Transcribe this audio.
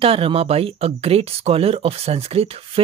Ramabai, a great scholar of Sanskrit,